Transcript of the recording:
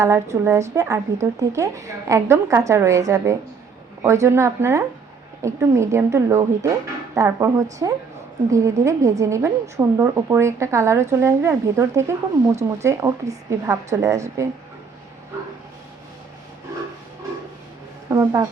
Colour চলে আসবে আর ভিতর থেকে একদম কাঁচা রয়ে যাবে। ওই জন্য আপনারা একটু medium to low হিটে তারপর হচ্ছে ধীরে ধীরে ভেজে নেবেন। সুন্দর উপরে একটা কালারও চলে আসবে আর ভেতর থেকে খুব মুচমুচে ও ক্রিস্পি ভাব চলে আসবে। আমার।